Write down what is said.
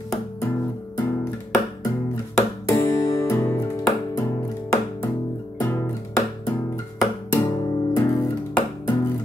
(no speech)